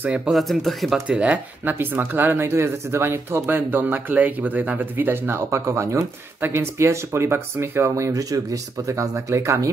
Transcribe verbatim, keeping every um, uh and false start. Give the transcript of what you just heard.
W sumie poza tym to chyba tyle. Napis McLaren, no i tutaj zdecydowanie to będą naklejki, bo tutaj nawet widać na opakowaniu. Tak więc pierwszy polybag w sumie chyba w moim życiu gdzieś spotykam z naklejkami.